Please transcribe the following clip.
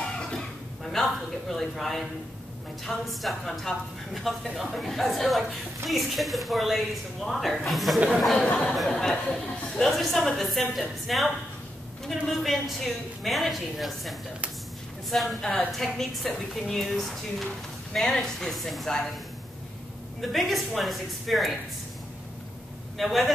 My mouth will get really dry and my tongue's stuck on top of my mouth, and all you guys are like, please get the poor lady some water. But those are some of the symptoms. Now, I'm going to move into managing those symptoms and some techniques that we can use to manage this anxiety. The biggest one is experience. Now, whether